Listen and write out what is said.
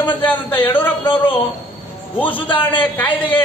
ಮುಖ್ಯಮಂತ್ರಿ ಆದಂಥ ಯಡಿಯೂರಪ್ಪನವರು ಭೂ ಸುಧಾರಣೆ ಕಾಯ್ದೆಗೆ.